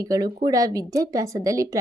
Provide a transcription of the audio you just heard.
ಕೂಡ ವಿದ್ಯಾಭ್ಯಾಸದಲ್ಲಿ.